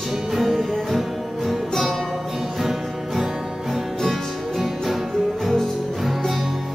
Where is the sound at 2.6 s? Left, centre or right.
Centre.